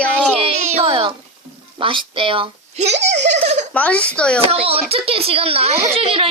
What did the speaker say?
되게 예뻐요. 맛있대요. 맛있어요. 저거 어떻게 지금 나 해주기로.